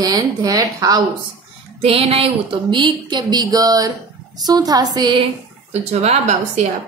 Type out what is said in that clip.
Than that house. Than આવ્યું તો big કે બિગર, શું થશે? તો જવાબ આવશે.